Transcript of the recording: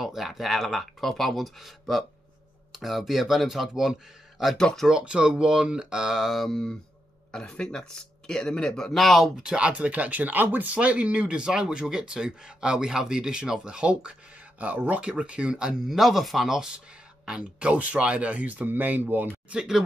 £12 ones, but yeah, Venom's had one, Dr. Octo one, and I think that's it at the minute. But now to add to the collection, and with slightly new design, which we'll get to, we have the addition of the Hulk, Rocket Raccoon, another Thanos, and Ghost Rider, who's the main one. Particularly.